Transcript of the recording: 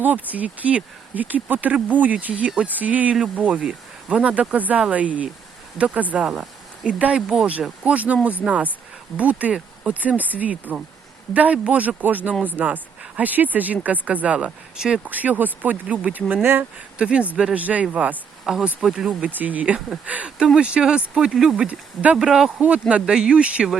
Хлопці, які потребують її оцієї любові. Вона доказала її, доказала. І дай Боже кожному з нас бути оцим світлом. Дай Боже кожному з нас. А ще ця жінка сказала, що якщо Господь любить мене, то Він збереже і вас. А Господь любить її. Тому що Господь любить доброохотно дающего.